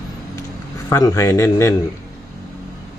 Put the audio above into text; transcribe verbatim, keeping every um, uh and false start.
ฟันให้เน้นๆ